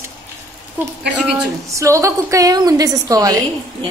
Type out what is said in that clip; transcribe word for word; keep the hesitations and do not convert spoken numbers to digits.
Cook స్లోగా cook అయ్యేవి ముందేసేసుకోవాలి.